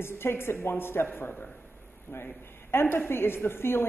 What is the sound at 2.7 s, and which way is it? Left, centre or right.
A woman's voice, left.